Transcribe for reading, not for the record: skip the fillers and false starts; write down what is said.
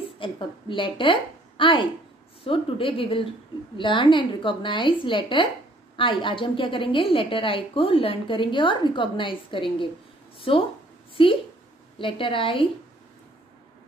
Letter I. So today we will learn and recognize letter I. आज हम क्या करेंगे? लेटर आई को लर्न करेंगे और रिकॉग्नाइज करेंगे। So see letter I.